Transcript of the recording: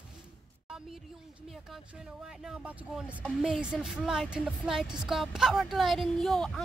I'm the young Jamaican trainer right now. I'm about to go on this amazing flight, and the flight is called paragliding. Yo,